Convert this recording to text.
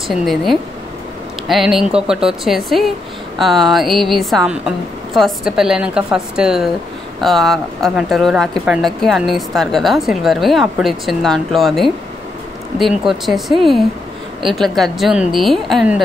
వచ్చింది ఇది. అండ్ ఇంకొకటి వచ్చేసి ఇవి ఫస్ట్ పెళ్ళైనాక ఫస్ట్ ఏమంటారు రాఖీ పండగకి అన్నీ ఇస్తారు కదా సిల్వర్వి, అప్పుడు ఇచ్చిన దాంట్లో అది. దీనికి వచ్చేసి ఇట్లా గజ్జి ఉంది అండ్.